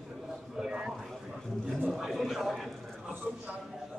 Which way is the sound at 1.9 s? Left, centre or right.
Centre.